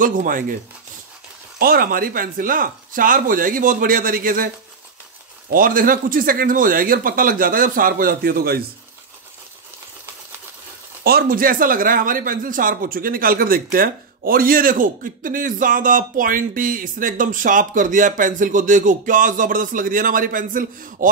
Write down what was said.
घुमाएंगे और हमारी पेंसिल ना शार्प हो जाएगी बहुत बढ़िया तरीके से। और देखना कुछ ही सेकंड्स में हो जाएगी और पता लग जाता है जब शार्प हो जाती है तो गाइस। और मुझे ऐसा लग रहा है हमारी पेंसिल शार्प हो चुकी है, निकाल कर देखते हैं। और ये देखो कितनी ज्यादा पॉइंटी, इसने एकदम शार्प कर दिया है पेंसिल को। देखो क्या जबरदस्त लग रही है ना हमारी पेंसिल। और